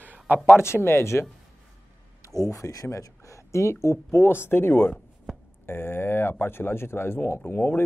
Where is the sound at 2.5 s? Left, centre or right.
Left.